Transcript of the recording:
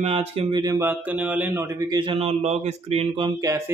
मैं आज के वीडियो में बात करने वाले हैं नोटिफिकेशन और लॉक स्क्रीन को हम कैसे।